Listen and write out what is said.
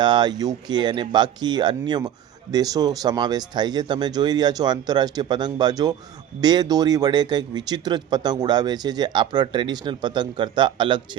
UK અને બાકી અન્ય દેશો સમાવેશ થાય છે. તમે જોઈ રહ્યા છો, આંતરરાષ્ટ્રીય પતંગબાજો બે દોરી વડે કંઈક વિચિત્ર જ પતંગ ઉડાવે છે, જે આપણા ટ્રેડિશનલ પતંગ કરતાં અલગ છે.